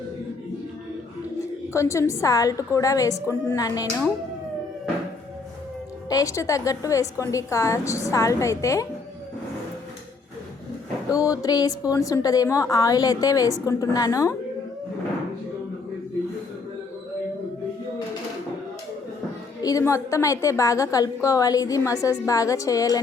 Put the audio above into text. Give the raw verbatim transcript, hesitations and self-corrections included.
కొంచెం సాల్ట్ కూడా వేసుకుంటున్నాను నేను. టేస్ట్ తగ్గట్టు వేసుకోండి కా సాల్ట్ అయితే. Two three spoons ఉంటుందేమో ఆయిల్ అయితే వేసుకుంటున్నాను. ఇది మొత్తం అయితే బాగా కలుపుకోవాలి. ఇది మసాజ్ బాగా చేయాలని.